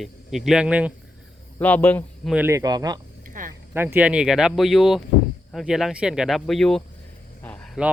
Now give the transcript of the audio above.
อีกเรื่องหนึ่ง รอเบิ้งมือเลขออกเนาะ ค่ะ ลังเทียนี่ก็ดับบ่อยู่ ลังเทียลังเซียนก็ดับบ่อยู่ รอ